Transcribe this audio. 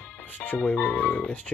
Wait.